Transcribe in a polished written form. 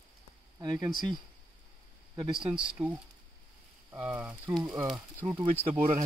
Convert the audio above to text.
And you can see the distance to through to which the borer has.